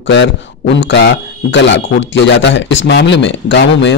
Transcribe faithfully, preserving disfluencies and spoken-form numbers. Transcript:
कर उनका गला घोट दिया जाता है। इस मामले में गांवों में।